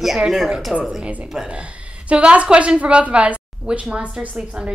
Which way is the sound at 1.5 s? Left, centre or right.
Right.